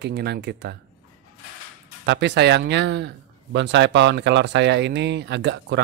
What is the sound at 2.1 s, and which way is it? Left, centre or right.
Speech, right.